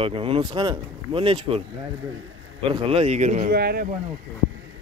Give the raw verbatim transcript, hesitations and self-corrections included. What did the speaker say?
Bunisi qana? Bu nechi pul? Bir xil yigirma. Juvari bana.